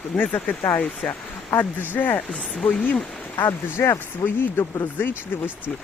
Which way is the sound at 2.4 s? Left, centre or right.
Centre.